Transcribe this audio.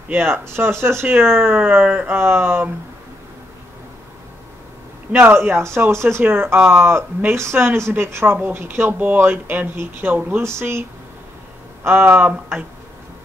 Yeah, so it says here, no, yeah, so it says here, Mason is in big trouble. He killed Boyd and he killed Lucy. I